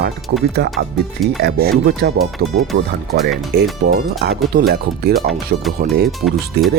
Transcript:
কবিতা আবৃত্তি এবং শুভেচ্ছা বক্তব্য প্রদান করেন। এরপর আগত লেখকদের অংশগ্রহণে পুরুষদের।